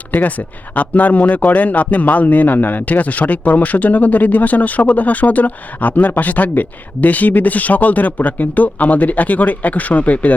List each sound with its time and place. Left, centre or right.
0.1 s speech: left